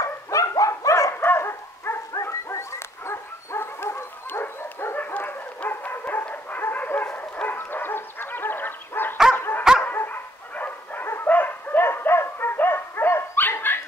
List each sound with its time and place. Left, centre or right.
0.0 s dog: left
1.1 s dog: left
7.1 s bow-wow: left
9.3 s dog: left